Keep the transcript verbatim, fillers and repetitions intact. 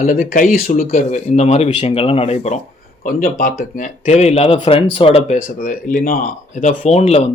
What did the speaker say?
அல்லது கை சுளுக்கிறது, இந்த மாதிரி விஷயங்கள்லாம் நடைபெறும். கொஞ்சம் பார்த்துக்குங்க. தேவையில்லாத ஃப்ரெண்ட்ஸோட பேசுகிறது, இல்லைன்னா ஏதாவது ஃபோனில் வந்து.